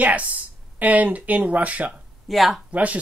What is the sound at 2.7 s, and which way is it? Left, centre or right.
Speech, right.